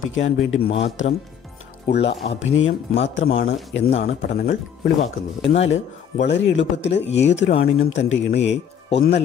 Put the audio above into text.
വേണ്ടി മാത്രം ഉള്ള അഭിനയം മാത്രമാണ് എന്നാണ് പഠനങ്ങൾ വെളിവാക്കുന്നത്. എന്നാൽ വളരെ എളുപ്പത്തിൽ ഏതൊരാണിനും തന്റെ ഇണയെ ഒന്നല്ല.